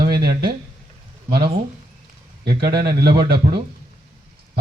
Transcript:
ఏంటి అంటే మనము ఎక్కడైనా నిలబడ్డప్పుడు.